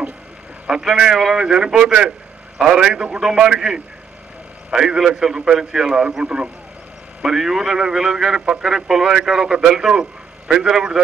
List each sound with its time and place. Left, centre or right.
0.7 s a man's voice: centre